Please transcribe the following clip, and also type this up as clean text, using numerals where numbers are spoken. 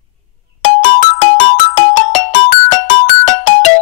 (no speech)